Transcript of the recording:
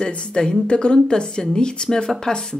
Das ist der Hintergrund, dass Sie nichts mehr verpassen.